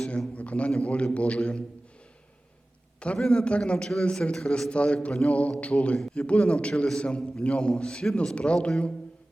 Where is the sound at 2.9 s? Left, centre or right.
Centre.